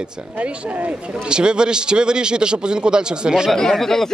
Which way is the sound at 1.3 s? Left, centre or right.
Right.